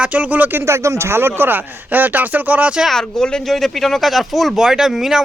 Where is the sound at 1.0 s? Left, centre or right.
Right.